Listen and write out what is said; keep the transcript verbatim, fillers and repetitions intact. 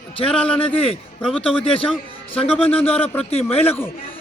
చేరాలనేది ప్రభుత్వ ఉద్దేశం. సంఘబంధం ద్వారా ప్రతి మహిళకు.